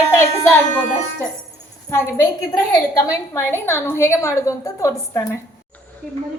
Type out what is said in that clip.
ಆಗ್ಬೋದು ಅಷ್ಟೇ. ಹಾಗೆ ಬೇಕಿದ್ರೆ ಹೇಳಿ, ಕಮೆಂಟ್ ಮಾಡಿ, ನಾನು ಹೇಗೆ ಮಾಡೋದು ಅಂತ ತೋರಿಸ್ತಾನೆ.